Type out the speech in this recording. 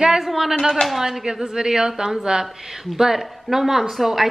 You guys want another one, give this video a thumbs up. But no, Mom, so I